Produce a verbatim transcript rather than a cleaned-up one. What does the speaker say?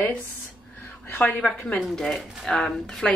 This, I highly recommend it. Um, the flavour.